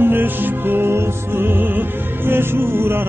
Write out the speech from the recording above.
Sposa e.